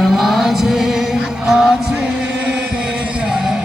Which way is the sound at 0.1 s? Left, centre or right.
Centre.